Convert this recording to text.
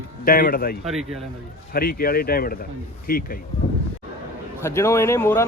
ڈائمنڈ دا جی۔ ہریکے والیاں دا جی۔ ہریکے والے ڈائمنڈ دا۔ ٹھیک ہے جی۔ سجنو، ایہنے مہراں۔